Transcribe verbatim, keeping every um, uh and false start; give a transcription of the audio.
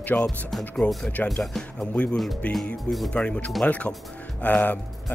Jobs and growth agenda, and we will be we will very much welcome um,